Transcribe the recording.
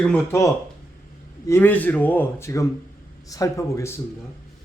지금부터 이미지로 지금 살펴보겠습니다.